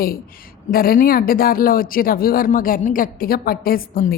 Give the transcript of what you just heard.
ధరణి అడ్డదారిలో వచ్చి రవివర్మ గారిని గట్టిగా పట్టేస్తుంది.